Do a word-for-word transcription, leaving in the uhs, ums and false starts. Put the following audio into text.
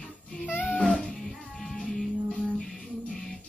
Help!